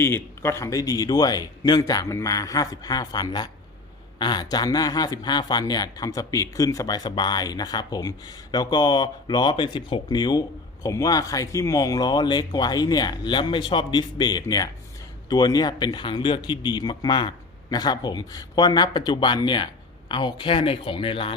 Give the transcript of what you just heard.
ดก็ทำได้ดีด้วย เนื่องจากมันมา 55 ฟันแล้ว จานหน้า 55 ฟันเนี่ยทำ speed ขึ้นสบายๆนะครับผม แล้วก็ล้อเป็น 16 นิ้ว ผมว่าใครที่มองล้อเล็กไว้เนี่ย และไม่ชอบดิสเบรกเนี่ย ตัวเนี้ยเป็นทางเลือกที่ดีมากๆนะครับผม เพราะณปัจจุบันเนี่ย เอาแค่ในของในร้าน